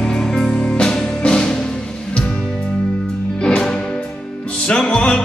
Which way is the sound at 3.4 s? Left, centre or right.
Centre.